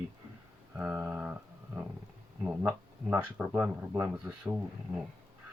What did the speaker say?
Ну, наші проблеми, проблеми ЗСУ, ну,